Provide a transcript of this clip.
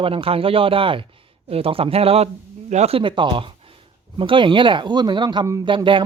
วันอังคารก็ย่อได้เออสองสามแท่งแล้วก็ขึ้นไปต่อ มันก็อย่างเงี้ยแหละหุ้นมันก็ต้องทำแดงแดง。